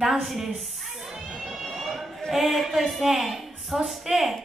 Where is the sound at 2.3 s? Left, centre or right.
Centre.